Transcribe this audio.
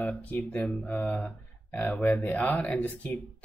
keep them where they are, and just keep